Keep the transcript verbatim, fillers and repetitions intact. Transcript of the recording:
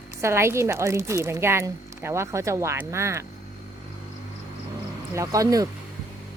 สไลด์กินแบบออรินจิเหมือนกัน แต่ว่าเขาจะหวานมาก แล้วก็หนึบ